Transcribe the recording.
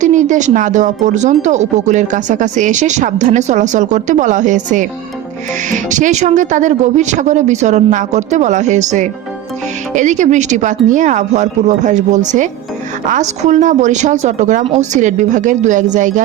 নির্দেশ না দেওয়া পর্যন্ত উপকূলের কাছাকাছি এসে সাবধানে চলাচল করতে বলা হয়েছে। সেই সঙ্গে তাদের গভীর সাগরে বিচরণ না করতে বলা হয়েছে। এদিকে বৃষ্টিপাত নিয়ে আবহাওয়ার পূর্বাভাস বলছে, আজ খুলনা, বরিশাল, চট্টগ্রাম ও সিলেট বিভাগের দু এক জায়গায়।